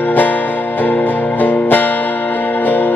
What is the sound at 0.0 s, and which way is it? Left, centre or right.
Music, left.